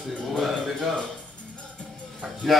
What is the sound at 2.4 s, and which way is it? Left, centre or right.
Speech, centre.